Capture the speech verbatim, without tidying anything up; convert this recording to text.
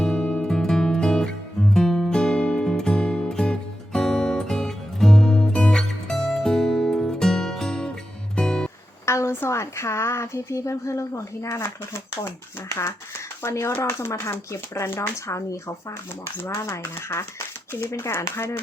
อรุณสวัสดิ์ค่ะ พี่ๆเพื่อนๆลูกดวงที่น่ารักทุกๆคนนะคะ วันนี้เราจะมาทำคลิป random เช้านี้เขาฝากมาบอกคุณว่าอะไรนะคะคลิปนี้เป็นการอ่านไพ่โดย